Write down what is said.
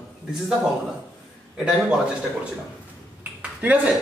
This is the formula. এটা আমি বলার চেষ্টা করছিলাম, ঠিক আছে?